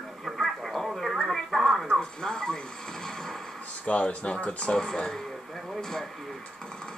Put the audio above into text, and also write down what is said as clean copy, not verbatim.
Suppress it. Eliminate the hostiles. Scar is not good so far. That way back here.